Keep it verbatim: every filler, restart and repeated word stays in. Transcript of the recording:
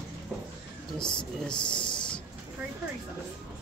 This is Peri peri sauce.